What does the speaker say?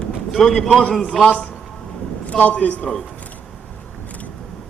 Сьогодні кожен з вас став в цей строй.